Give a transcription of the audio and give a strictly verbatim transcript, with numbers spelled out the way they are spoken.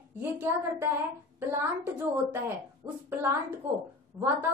ये क्या करता है, प्लांट जो होता है उस प्लांट को वातावरण।